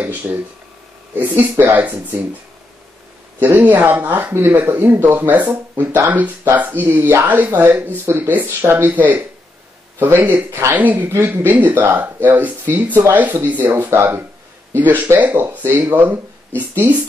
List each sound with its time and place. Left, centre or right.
0.0 s speech: right
3.3 s speech: right